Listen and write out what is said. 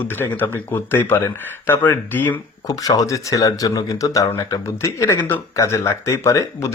বুদ্ধিটা কিন্তু আপনি করতেই পারেন। তারপরে ডিম খুব সহজে ছেলার জন্য কিন্তু দারুণ একটা বুদ্ধি, এটা কিন্তু কাজে লাগতেই পারে।